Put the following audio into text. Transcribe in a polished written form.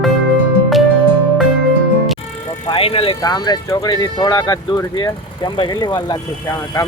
તો ફાઇનલી કામરેજ ચોકડીથી થોડાક જ દૂર છે. કેમ ભાઈ, કેટલી વાર લાગશે?